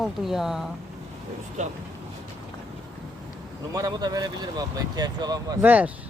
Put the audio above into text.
Oldu ya. Ustam. Numaramı da verebilirim abla, ihtiyacı olan varsa. Ver.